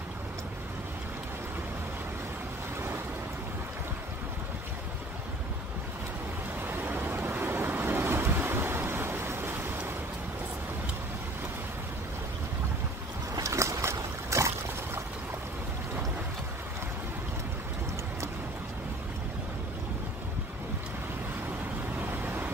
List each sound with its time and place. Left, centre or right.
6.6 s vehicle: right
13.4 s boat: right
22.0 s vehicle: right